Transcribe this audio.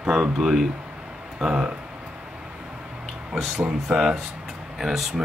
Probably a Slimfast and a